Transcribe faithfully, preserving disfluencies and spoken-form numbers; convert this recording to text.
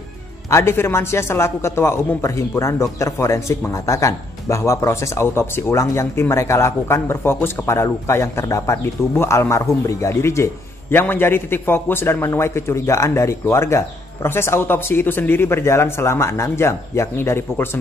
Ade Firmansyah selaku Ketua Umum Perhimpunan Dokter Forensik mengatakan bahwa proses autopsi ulang yang tim mereka lakukan berfokus kepada luka yang terdapat di tubuh almarhum Brigadir J yang menjadi titik fokus dan menuai kecurigaan dari keluarga. Proses autopsi itu sendiri berjalan selama enam jam, yakni dari pukul